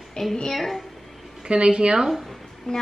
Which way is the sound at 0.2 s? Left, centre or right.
Centre.